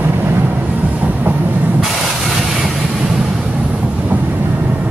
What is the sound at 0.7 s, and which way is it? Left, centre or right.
Train, right.